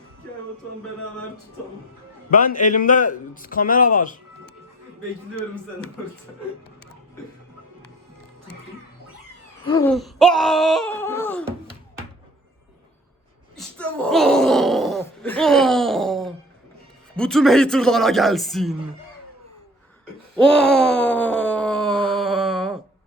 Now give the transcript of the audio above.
Gel Batuhan, beraber tutalım. Ben elimde kamera var. Bekliyorum seni orada. Aa! İşte bu. Aa! Aa! Bu tüm haterlara gelsin. Aa!